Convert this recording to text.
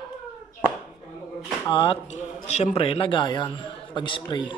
At syempre lagayan pag spray.